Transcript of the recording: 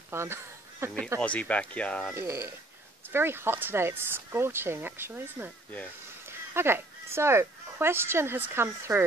Fun. In the Aussie backyard. Yeah. It's very hot today. It's scorching, actually, isn't it? Yeah. Okay, so question has come through.